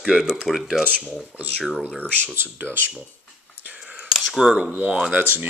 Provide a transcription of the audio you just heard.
Good, but put a decimal, a zero there, so it's a decimal. Square root of 1, that's an